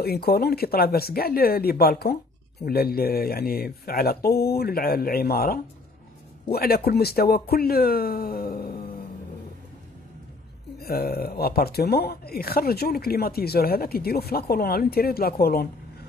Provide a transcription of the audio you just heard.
Une colonne qui traverse كاع les balcons ولا يعني على طول العمارة وعلى كل مستوى كل appartement يخرجوا ال climatiseur هذاك يديروا في la colonne، à l'intérieur de la colonne.